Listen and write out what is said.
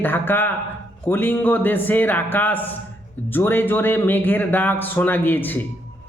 ঢাকা কলিঙ্গ দেশের আকাশ, জোরে জোরে মেঘের ডাক শোনা গিয়েছে।